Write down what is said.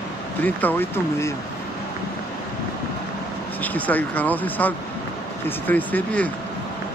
386. Vocês que seguem o canal, vocês sabem que esse trem sempre.